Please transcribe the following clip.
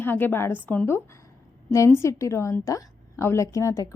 ಹಾಗೆ ಬಾಡಿಸ್ಕೊಂಡು ನೆನೆಸಿಟ್ಟಿರೋ ಅಂಥ ಅವಲಕ್ಕಿನ.